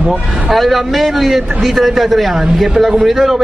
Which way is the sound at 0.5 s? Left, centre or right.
Centre.